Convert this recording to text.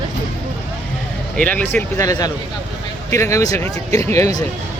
हे लागले सेल्फी झाले चालू. तिरंगा मिसळ खायची, तिरंगा मिसळ.